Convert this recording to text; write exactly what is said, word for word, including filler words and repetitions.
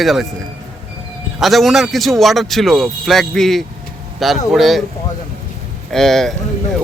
জ্বালাইছে। আচ্ছা, ওনার কিছু অর্ডার ছিল ফ্লেকভি, তারপরে পাওয়া যায় না। আহ,